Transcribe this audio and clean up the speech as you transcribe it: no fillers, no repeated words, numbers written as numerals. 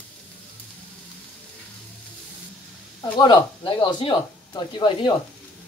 Agora, ó, legalzinho, ó. Então aqui vai vir, ó.